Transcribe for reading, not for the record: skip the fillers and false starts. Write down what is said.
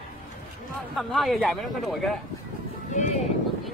ทำท่าใหญ่ๆไม่ต้องกระโดดก็ได้